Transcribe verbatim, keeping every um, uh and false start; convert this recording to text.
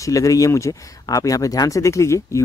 लग रही है मुझे। आप यहाँ पे ध्यान से देख लीजिए।